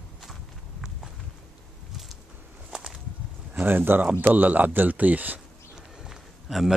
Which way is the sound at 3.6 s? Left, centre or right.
Right.